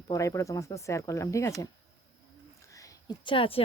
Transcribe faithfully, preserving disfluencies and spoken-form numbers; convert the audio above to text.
পড়াই পরে তোমার সাথে শেয়ার করলাম, ঠিক আছে? ইচ্ছা আছে।